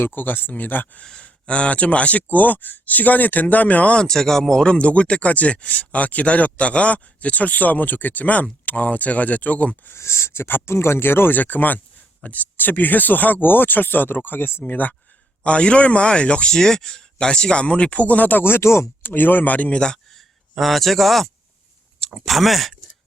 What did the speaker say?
것 같습니다. 좀 아쉽고 시간이 된다면 제가 뭐 얼음 녹을 때까지 기다렸다가 이제 철수하면 좋겠지만 제가 이제 조금 이제 바쁜 관계로 이제 그만 채비 회수하고 철수하도록 하겠습니다. 1월 말 역시 날씨가 아무리 포근하다고 해도 1월 말입니다. 제가 밤에